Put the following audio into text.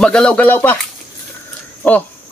Magalaw-galaw pa. Oh.